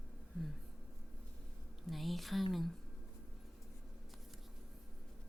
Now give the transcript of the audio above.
ไหนอีกข้างหนึ่ง